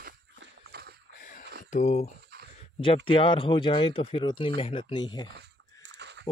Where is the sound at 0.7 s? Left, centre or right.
Right.